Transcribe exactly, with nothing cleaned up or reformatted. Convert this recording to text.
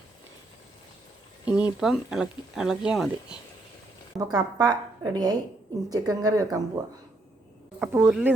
ഇനിയിപ്പം ഇളക്കി ഇളക്കിയാൽ മതി. അപ്പോൾ കപ്പ റെഡിയായി. ഇനി ചിക്കൻ കറി വെക്കാൻ പോവാം. അപ്പോൾ ഉരുളി.